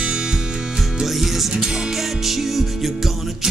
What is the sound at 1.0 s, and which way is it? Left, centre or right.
Music, centre.